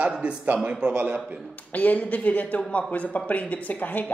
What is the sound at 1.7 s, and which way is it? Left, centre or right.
A man's voice, left.